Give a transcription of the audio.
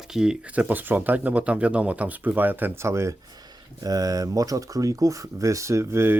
Chcę posprzątać, no bo tam wiadomo, tam spływa ten cały mocz od królików.